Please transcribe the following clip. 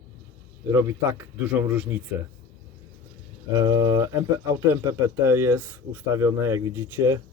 Robi tak dużą różnicę. Auto MPPT jest ustawione, jak widzicie.